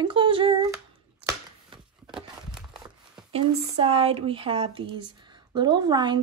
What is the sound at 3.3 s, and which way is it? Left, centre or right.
Speech, centre.